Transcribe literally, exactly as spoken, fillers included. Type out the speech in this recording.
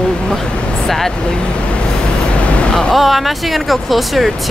Sadly. Uh, oh, I'm actually gonna go closer to.